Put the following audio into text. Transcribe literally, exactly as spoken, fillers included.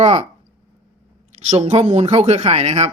ก็ ส่งข้อมูลเข้าเครือข่ายนะครับ